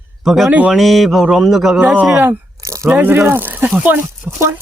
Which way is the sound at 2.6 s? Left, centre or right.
Right.